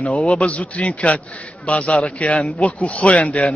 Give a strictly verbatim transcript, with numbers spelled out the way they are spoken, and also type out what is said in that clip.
و بە زووترین کات بازاڕەکەیان وەکو خۆیان دەیان.